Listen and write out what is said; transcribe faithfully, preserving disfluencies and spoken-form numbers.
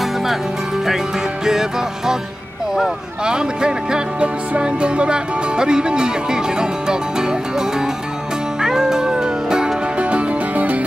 On the mat, kindly give a hug. Oh, I'm the kind of cat that would strangle the rat, or even the occasional dog.